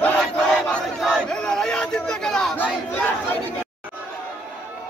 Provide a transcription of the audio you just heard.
লড়াইয়া জিতবে কারা?